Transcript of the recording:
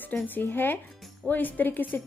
Consistency है वो इस तरीके से।